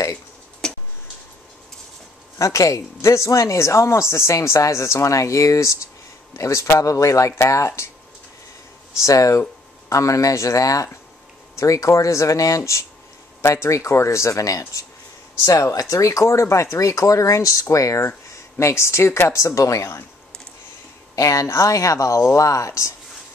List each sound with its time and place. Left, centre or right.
0.6 s tick-tock: centre
2.4 s speech: left
9.0 s speech: left
16.7 s speech: left
18.3 s speech: left
19.3 s speech: left
21.2 s speech: left